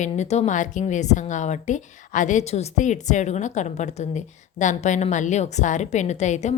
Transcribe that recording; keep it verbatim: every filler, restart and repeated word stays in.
పెన్నుతో మార్కింగ్ వేసాం కాబట్టి అదే చూస్తే ఇటు సైడ్ కూడా కనపడుతుంది. దానిపైన మళ్ళీ ఒకసారి పెన్నుతో అయితే.